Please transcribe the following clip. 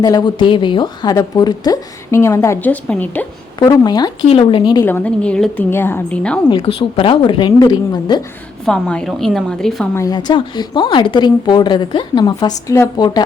அளவு தேவையோ அதை பொறுத்து நீங்கள் வந்து அட்ஜஸ்ட் பண்ணிவிட்டு பொறுமையாக கீழே உள்ள நீடியில் வந்து நீங்கள் இழுத்தீங்க அப்படின்னா உங்களுக்கு சூப்பராக ஒரு 2 ரிங் வந்து ஃபார்ம் ஆயிரும். இந்த மாதிரி ஃபார்ம் ஆயாச்சா? இப்போ அடுத்த ரிங் போடுறதுக்கு நம்ம ஃபஸ்ட்டில் போட்ட